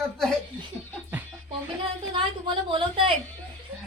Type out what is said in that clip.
मम्मीला सांगतो नाही, तुम्हाला बोलवतायत.